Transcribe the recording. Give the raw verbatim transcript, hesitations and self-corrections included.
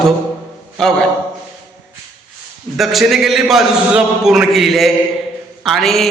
हो काय, दक्षिणेकडली बाजू सुद्धा पूर्ण केलेली आहे आणि.